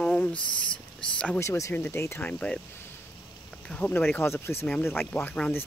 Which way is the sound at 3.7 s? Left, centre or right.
Centre.